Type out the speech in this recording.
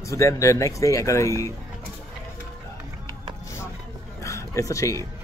So then the next day I got a, it's such a